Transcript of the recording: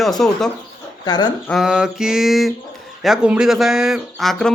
असं होतं कारण की या कोंबडी कसं आहे, आक्रमक.